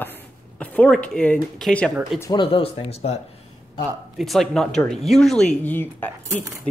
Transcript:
A fork, in case you haven't heard, it's one of those things, but it's like not dirty. Usually you eat.